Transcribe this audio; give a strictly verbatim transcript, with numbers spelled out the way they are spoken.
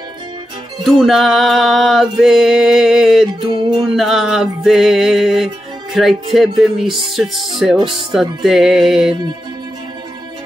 Dunave, Dunave, kraj tebe mi srce ostade.